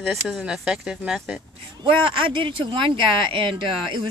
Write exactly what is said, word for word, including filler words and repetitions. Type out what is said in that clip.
This is an effective method? Well, I did it to one guy, and uh, it was.